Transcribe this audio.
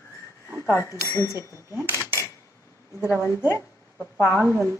நான் 1/4 டீஸ்பூன் சேர்த்துருக்கேன். இதில் வந்து இப்போ பால் வந்து